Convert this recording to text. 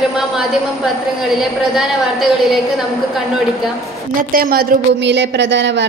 മാധ്യമം പത്രങ്ങളിലെ പ്രധാന വാർത്തകളിലേക്ക് നമുക്ക് കണ്ണോടിക്കാം. ഇന്നത്തെ മാതൃഭൂമിയിലെ പ്രധാന വാർത്ത.